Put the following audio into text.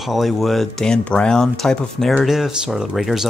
Hollywood, Dan Brown type of narrative, sort of Raiders